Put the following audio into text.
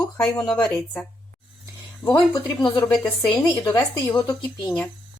Хай воно вариться. Вогонь потрібно зробити сильний і довести його до кипіння.